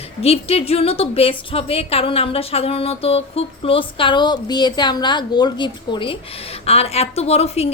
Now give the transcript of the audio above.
গিফটের জন্য তো বেস্ট হবে, কারণ আমরা সাধারণত খুব ক্লোজ কারো বিয়েতে আমরা গোল্ড গিফট করি, আর এত বড় ফিঙ্গার।